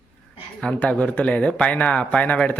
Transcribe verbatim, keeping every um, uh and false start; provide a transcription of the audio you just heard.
అంత గుర్తులేదు. పైన పైన పెడతా.